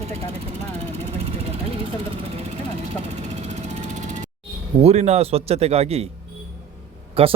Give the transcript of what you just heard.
ಕಾರ್ಯಕ್ರಮ ನಿರ್ವಹಿಸ್ತೇವೆ ಅಂತ ಹೇಳಿ ಈ ಸಂದರ್ಭದಲ್ಲಿ ಹೇಳಲಿಕ್ಕೆ ನಾನು ಇಷ್ಟಪಡ್ತೀನಿ. ಊರಿನ ಸ್ವಚ್ಛತೆಗಾಗಿ ಕಸ.